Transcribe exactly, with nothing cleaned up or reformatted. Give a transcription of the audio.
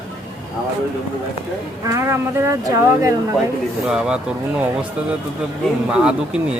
আর আমাদের আর যাওয়া গেল না ভাই। বাবা, তোর কোনো অবস্থা তো তো পুরো আদুকি নিয়ে।